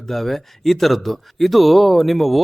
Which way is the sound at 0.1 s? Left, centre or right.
Centre.